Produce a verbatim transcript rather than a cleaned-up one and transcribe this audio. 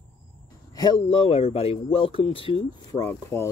Hello everybody, welcome to Frog Quality.